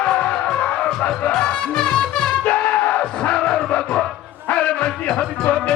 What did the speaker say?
শালার বাবা, আরে মাঝি, আমি তোকে।